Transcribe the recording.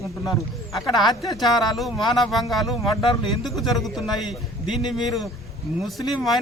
ఉంటున్నారు. అక్కడ అత్యాచారాలు, మానభంగాలు, మర్డర్లు ఎందుకు జరుగుతున్నాయి? దీన్ని మీరు ముస్లిం.